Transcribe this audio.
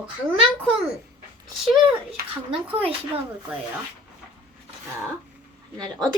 강낭콩을 씹어볼 거예요. 자, 하나를 어떻게.